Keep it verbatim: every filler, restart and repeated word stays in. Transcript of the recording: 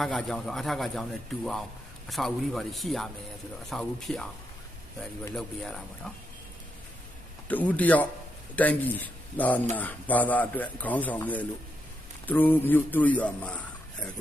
ကကျောင်းဆိုအထကကျောင်းနဲ့တူအောင်အဆောက်အဦတွေဘာတွေရှိရမယ်ဆိုတော့အဆောက်အဦဖြစ်အောင်အဲဒီပဲလုပ်ပေးရတာပေါ့နော် တူတယောက်တိုင်းပြည်သာသနာဘာသာအတွက်ခေါင်းဆောင်ခဲ့လို့သူတို့မြို့သူတို့ရွာမှာအဲ။